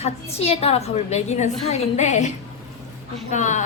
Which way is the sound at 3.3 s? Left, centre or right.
Left.